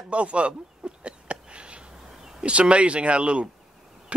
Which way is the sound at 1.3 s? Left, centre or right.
Right.